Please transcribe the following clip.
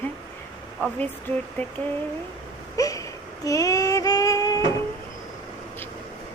Office tour থেকে। কে রে?